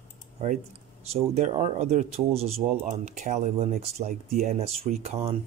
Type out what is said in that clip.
Right, so there are other tools as well on Kali Linux like DNSRecon.